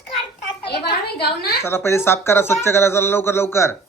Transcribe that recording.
ए बाळा, मी जाऊ ना. चला, पहिले साफ करा, स्वच्छ करा, चला लवकर लवकर.